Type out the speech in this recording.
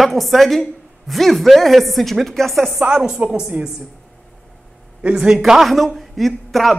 Conseguem viver esse sentimento que acessaram sua consciência. Eles reencarnam e